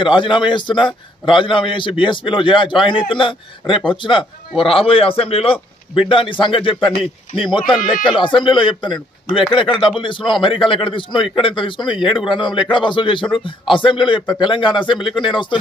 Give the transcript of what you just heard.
రాజీనామా చేస్తున్నా, రాజీనామా చేసి బీఎస్పీలో జాయిన్ అవుతున్నా. రేపు వచ్చిన రాబోయే అసెంబ్లీలో బిడ్డ నీ సంగతి చెప్తా, నీ మొత్తం లెక్కలు అసెంబ్లీలో చెప్తా నేను. నువ్వు ఎక్కడెక్కడ డబ్బులు తీసుకున్నావు, అమెరికాలో ఎక్కడ తీసుకున్నావు, ఇక్కడ ఎంత తీసుకున్నావు, ఏడుగురు అన్నదమ్ములు ఎక్కడ వసూలు చేసినారు అసెంబ్లీలో చెప్తా. తెలంగాణ అసెంబ్లీకి నేను వస్తున్నా.